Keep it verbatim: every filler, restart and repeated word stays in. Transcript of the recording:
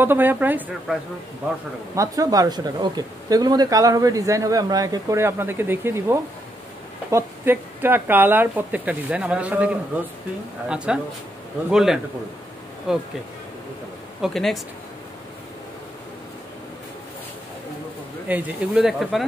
কত ভাইয়া প্রাইস? এটার প্রাইস বারোশো টাকা। মাত্র বারোশো টাকা। ওকে, তো এগুলোর মধ্যে কালার হবে, ডিজাইন হবে, আমরা এক এক করে আপনাদেরকে দেখিয়ে দিব প্রত্যেকটা কালার, প্রত্যেকটা ডিজাইন আমাদের সাথে কিন্তু। রোজ পিঙ্ক। আচ্ছা, গোল্ডেন। ওকে ওকে নেক্সট, এই যে এগুলো দেখতে পারেন।